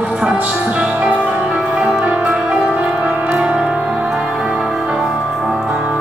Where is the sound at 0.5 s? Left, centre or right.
Right.